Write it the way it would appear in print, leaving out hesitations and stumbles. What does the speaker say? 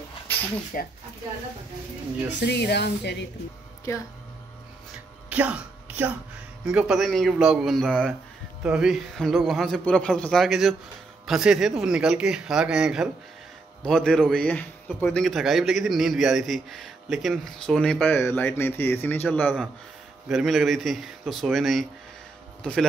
रुक जा। Yes. Shri Ramcharit. क्या क्या क्या इनको पता ही नहीं कि ब्लॉग बन रहा है। तो अभी हम लोग वहाँ से पूरा फंस फंसा के जो फंसे थे तो वो निकल के आ गए हैं घर। बहुत देर हो गई है, तो पूरे दिन की थकाई भी लगी थी, नींद भी आ रही थी, लेकिन सो नहीं पाए, लाइट नहीं थी, एसी नहीं चल रहा था, गर्मी लग रही थी तो सोए नहीं। तो फिलहाल।